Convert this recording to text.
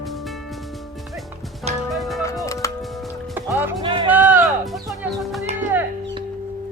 아, 동훈아! 천천히야, 천천히!